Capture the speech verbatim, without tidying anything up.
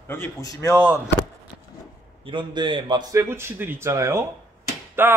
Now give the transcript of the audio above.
여기 보시면 이런데 막 쇠붙이들 있잖아요. 딱.